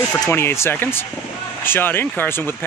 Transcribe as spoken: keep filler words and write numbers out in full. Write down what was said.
For twenty-eight seconds. Shot in, Carson with the pass.